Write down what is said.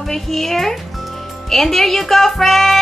Over here. And there you go, friends.